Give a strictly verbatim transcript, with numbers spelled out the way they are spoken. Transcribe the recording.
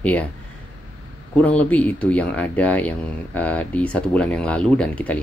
Iya. Kurang lebih itu yang ada yang uh, di satu bulan yang lalu dan kita lihat.